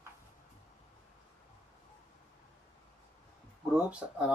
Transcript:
Groups are.